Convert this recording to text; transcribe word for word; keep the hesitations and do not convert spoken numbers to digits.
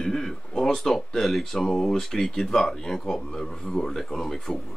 U och har stått där liksom och skrikit vargen kommer för World Economic Forum.